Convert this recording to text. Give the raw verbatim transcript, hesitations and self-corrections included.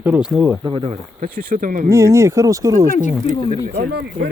Хорош, давай. Давай, давай. Та що, що ти воно? Ні, ні, хорош, хорош. Ну. Стаканчик бігом, Вітя.